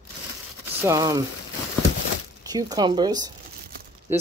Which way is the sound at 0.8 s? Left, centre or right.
Centre.